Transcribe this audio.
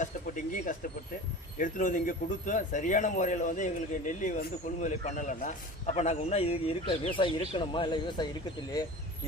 கஷ்டப்பட்டு இங்கேயும் கஷ்டப்பட்டு எடுத்துகிட்டு வந்து இங்கே கொடுத்து சரியான முறையில் வந்து எங்களுக்கு நெல்லி வந்து கொள்முதலை பண்ணலைன்னா அப்போ நாங்கள் இன்னும் இது இருக்க விவசாயம் இருக்கணுமா இல்லை விவசாயம் இருக்கிறதுலையே?